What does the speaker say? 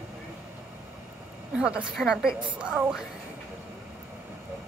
Oh, this printer beats slow.